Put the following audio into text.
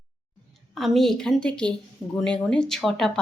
আমি এখান থেকে গুনে গুনে 6টা।